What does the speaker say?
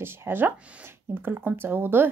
شي حاجة، يمكن لكم تعوضوه.